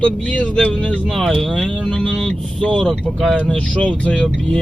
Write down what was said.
Об'їздив, не знаю, наверное, минут 40, поки я знайшов цей об'єкт.